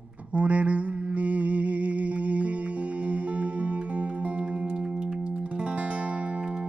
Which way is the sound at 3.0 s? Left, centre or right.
Right.